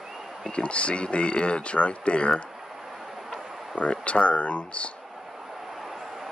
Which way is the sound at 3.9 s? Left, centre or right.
Left.